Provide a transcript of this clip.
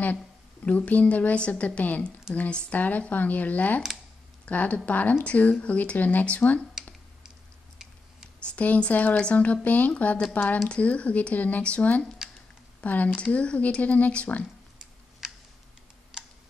Loop in the rest of the band. We're going to start it from your left, grab the bottom two, hook it to the next one. Stay inside horizontal band, grab the bottom two, hook it to the next one, bottom two, hook it to the next one.